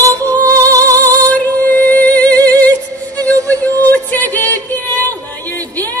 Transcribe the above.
Люблю цябе, белае,